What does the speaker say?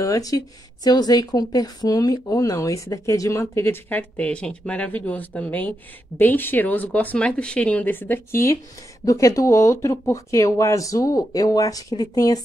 Se eu usei com perfume ou não. Esse daqui é de manteiga de karité, gente. Maravilhoso também. Bem cheiroso. Gosto mais do cheirinho desse daqui do que do outro, porque o azul, eu acho que ele tem,